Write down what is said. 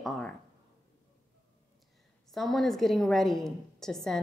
Are. Someone is getting ready to send.